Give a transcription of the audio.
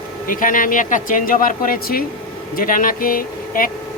এখানে আমি একটা চেঞ্জ ওভার করেছি, যেটা নাকি এক